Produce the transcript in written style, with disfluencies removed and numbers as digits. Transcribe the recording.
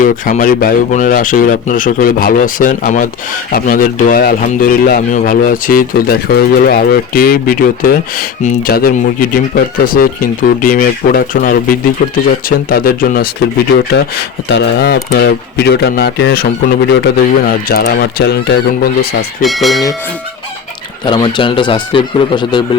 খামারি ভাই বোনেরা, আশা করি আপনারা সকলে ভালো আছেন। আপনাদের দোয়ায় আলহামদুলিল্লাহ আমিও ভালো আছি। তো দেখা হয়ে গেল আরও একটি ভিডিওতে। যাদের মুরগি ডিম পারতেছে কিন্তু ডিমের প্রোডাকশন আরও বৃদ্ধি করতে যাচ্ছেন তাদের জন্য আজকের ভিডিওটা। তারা আপনারা ভিডিওটা না টেনে সম্পূর্ণ ভিডিওটা দেখবেন। আর যারা আমার চ্যানেলটা এখন পর্যন্ত সাবস্ক্রাইব করেনি তারা আমার চ্যানেলটা সাবস্ক্রাইব করে পাশে থাকা।